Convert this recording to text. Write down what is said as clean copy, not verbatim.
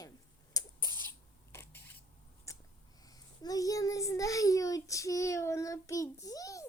Ну, я не знаю, чи воно підійде.